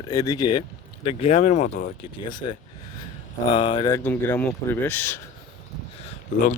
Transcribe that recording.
এদিকে এটা গ্রামের মতো আর কি, ঠিক আছে। এটা একদম গ্রাম্য পরিবেশ, লোক।